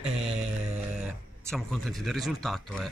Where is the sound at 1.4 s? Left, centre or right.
Centre.